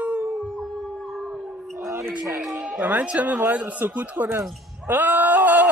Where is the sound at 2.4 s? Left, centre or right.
Centre.